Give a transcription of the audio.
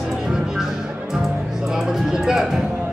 Salamatu, je t'aime.